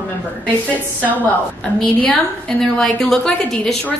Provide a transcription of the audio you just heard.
Remember. They fit so well. A medium, and they're like, they look like Adidas shorts.